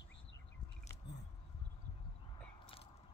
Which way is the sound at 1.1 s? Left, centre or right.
Left.